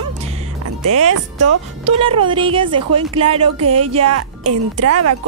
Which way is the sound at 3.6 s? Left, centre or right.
Right.